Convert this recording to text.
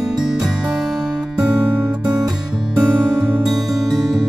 (no speech)